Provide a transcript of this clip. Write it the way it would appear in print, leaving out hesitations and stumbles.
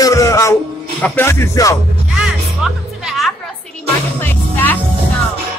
Having a fashion show. Yes, welcome to the Afro City Marketplace Fashion Show.